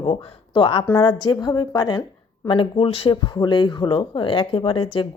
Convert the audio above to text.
তো আপনারা যেভাবে পারেন, মানে গোল শেপ হলেই হলো, একেবারে যে।